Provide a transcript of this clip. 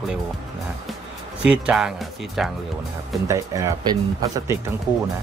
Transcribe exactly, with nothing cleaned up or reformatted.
เร็วนะฮะ ซีดจางอ่ะซีดจางเร็วนะครับเป็นไดเอ่อเป็นพลาสติกทั้งคู่นะ